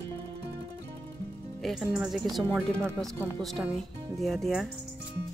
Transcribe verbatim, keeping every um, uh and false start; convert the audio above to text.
এখানের মাঝে কিছু মাল্টিপারপাস কম্পোস্ট আমি দিয়া দিয়ার।